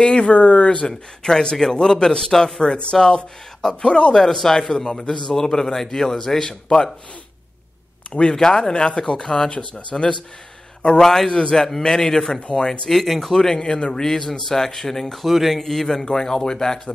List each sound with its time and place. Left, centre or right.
0.0 s a man's voice: left
4.1 s a man's voice: centre
8.1 s speech: left
8.4 s a man's voice: centre
12.4 s speech: left
12.8 s a man's voice: centre
13.3 s a man's voice: centre
15.2 s a man's voice: centre